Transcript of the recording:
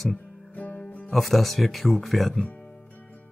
Auf dass wir klug werden.